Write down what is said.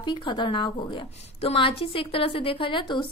खतरनाक हो गया। तो माचिस एक तरह से देखा जाए तो।